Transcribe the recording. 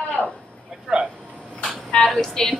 I try. How do we stand?